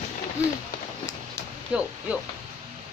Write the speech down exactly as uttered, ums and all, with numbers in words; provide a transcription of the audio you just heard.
Yuk, yuk.